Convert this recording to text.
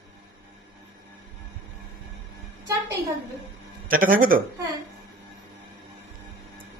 চারটেই থাকবে। চারটে থাকবে তো? হ্যাঁ।